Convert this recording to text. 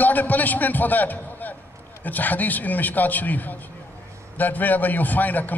Got a punishment for that. It's a hadith in Mishkat Sharif that wherever you find a